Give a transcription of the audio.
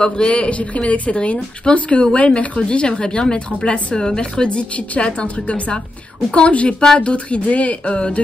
Pas vrai, j'ai pris mes Dexedrine. Je pense que ouais, le mercredi, j'aimerais bien mettre en place mercredi chit-chat, un truc comme ça. Ou quand j'ai pas d'autres idées de